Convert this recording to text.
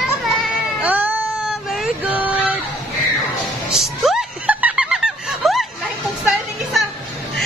Ah, very good. Shh! Uy! Uy! Lahi pong style ng isa.